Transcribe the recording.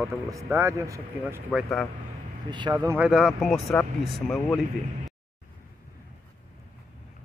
Alta velocidade, só que eu acho que vai estar fechado, não vai dar para mostrar a pista, mas eu vou ali ver.